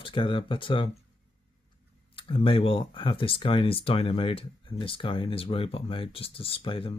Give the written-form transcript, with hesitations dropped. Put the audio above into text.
Together, but I may well have this guy in his dino mode and this guy in his robot mode just to display them.